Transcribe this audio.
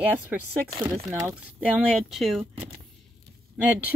Asked for 6 of his milks. They only had 2. I had 2.